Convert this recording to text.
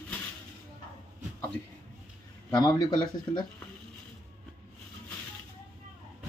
अब देखिए Rama blue colour से इसके अंदर।